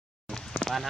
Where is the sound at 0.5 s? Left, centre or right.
Left.